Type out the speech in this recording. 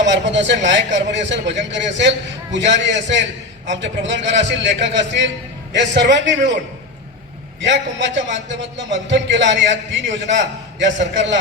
मार्फत असेल, नायक कारभारी असेल, भजनकरी असेल, पुजारी असेल, आमचे प्रबोधनकार असतील, लेखक असतील, हे सर्वांनी मिळून या कुंभाच्या माध्यमातून मंथन केलं आणि या तीन योजना या सरकारला.